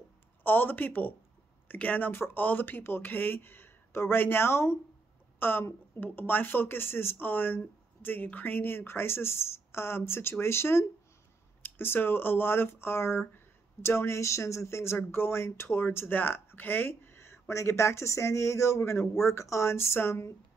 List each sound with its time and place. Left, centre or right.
0.4 s speech: left